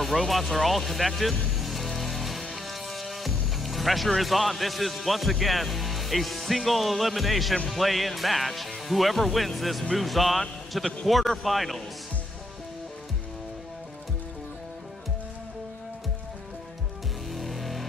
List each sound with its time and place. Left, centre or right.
0.0 s speech: centre
1.6 s music: centre
2.5 s speech: centre
17.3 s music: centre